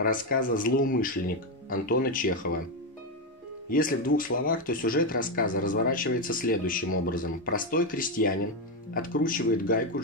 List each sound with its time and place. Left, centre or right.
0.0 s speech: left
3.6 s speech: left